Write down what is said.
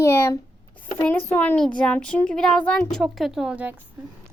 Seni sormayacağım. Çünkü birazdan çok kötü olacaksın.